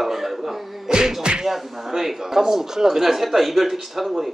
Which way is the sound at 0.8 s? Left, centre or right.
Right.